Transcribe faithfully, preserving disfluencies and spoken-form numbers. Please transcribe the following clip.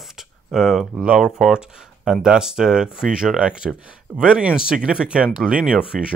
Uh, lower part, and that's the fissure active. Very insignificant linear fissure.